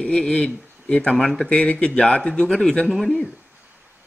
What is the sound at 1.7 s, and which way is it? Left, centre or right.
Speech, centre.